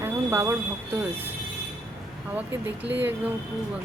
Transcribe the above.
এখন বাবার ভক্ত হয়েছে, বাবাকে দেখলেই একদম খুব।